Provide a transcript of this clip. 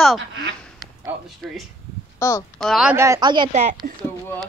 Oh. Out in the street. Oh, well, I'll get that. So,